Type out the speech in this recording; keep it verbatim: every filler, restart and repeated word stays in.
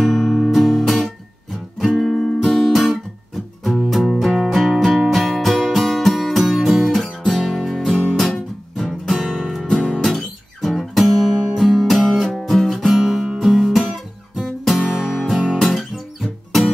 (no speech)